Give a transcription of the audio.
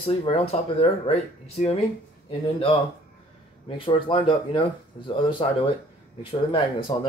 Right on top of there, right? You see what I mean? And then make sure it's lined up, you know. There's the other side of it. Make sure the magnet's on there.